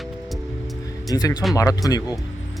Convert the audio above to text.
인생 첫 마라톤이고.